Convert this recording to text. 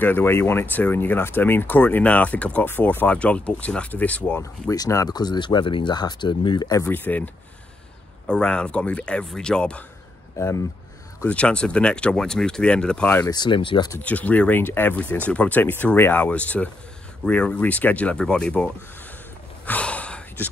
Go the way you want it to, and you're gonna have to, I mean, currently now I think I've got 4 or 5 jobs booked in after this one, which now because of this weather means I have to move everything around. I've got to move every job, because the chance of the next job wanting to move to the end of the pile is slim, so you have to just rearrange everything. So it'll probably take me 3 hours to reschedule everybody, but you just